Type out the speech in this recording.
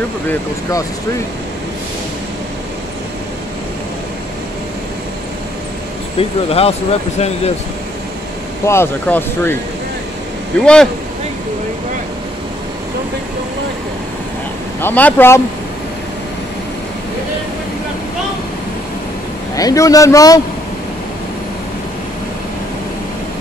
Trooper vehicles across the street. Speaker of the House of Representatives Plaza across the street. Do what? Some people don't like that. Not my problem. I ain't doing nothing wrong.